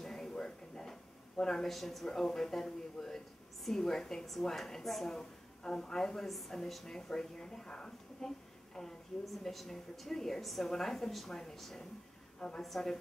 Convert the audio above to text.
Work, and that when our missions were over, then we would see where things went. And so I was a missionary for a year and a half. Okay. And he was a missionary for 2 years. So when I finished my mission, I started